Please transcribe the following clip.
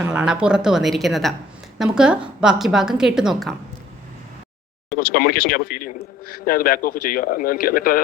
പുറത്തു വന്നിരിക്കുന്നത്. നമുക്ക് ബാക്കി ഭാഗം കേട്ടു നോക്കാം. കുറച്ച് communication gap feel ചെയ്യുന്നുണ്ട്. ഞാനത് ബാക്ക് ഓഫ് ചെയ്യുക, എനിക്ക് ബെറ്റർ.